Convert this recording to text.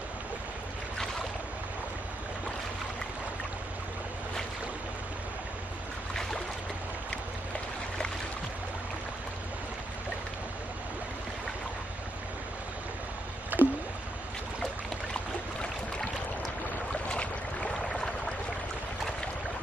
(no speech)